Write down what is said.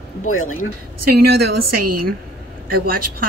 Boiling. So you know the old saying, I watch pot.